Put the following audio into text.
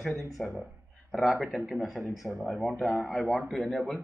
Messaging server, RabbitMQ messaging server. I want to enable.